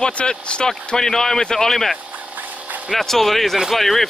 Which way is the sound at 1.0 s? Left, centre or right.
Centre.